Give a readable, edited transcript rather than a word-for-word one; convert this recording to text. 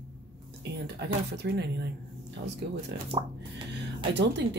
And I got it for $3.99. I was good with it. I don't think